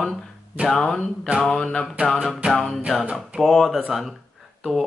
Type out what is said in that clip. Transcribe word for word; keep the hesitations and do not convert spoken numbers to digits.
Down down up down up down down up, बहुत आसान। तो।